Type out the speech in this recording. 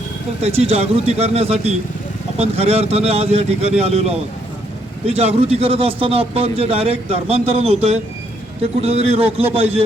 तर त्याची जागृती करण्यासाठी आपण खऱ्या अर्थाने आज या ठिकाणी आलेलो आहोत. ही जागृती करत असताना आपण जे डायरेक्ट धर्मांतरण होतंय ते कुठेतरी रोखलं पाहिजे.